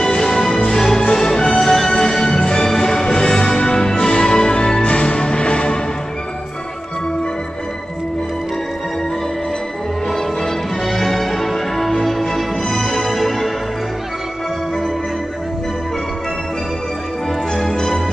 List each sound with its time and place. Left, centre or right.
0.0 s music: centre
4.8 s music: left
10.1 s music: centre